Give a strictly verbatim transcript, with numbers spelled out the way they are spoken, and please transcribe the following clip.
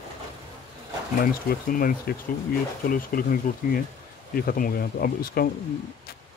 minus two x one minus three x two ये चलो इसको लिखने की जरूरत नहीं है ये ख़त्म हो गया यहाँ पे अब इसका।